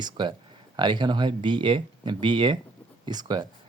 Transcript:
Square, আর এখানে হয় BA BA square.